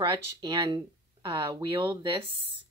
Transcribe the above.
Crutch and wheel this.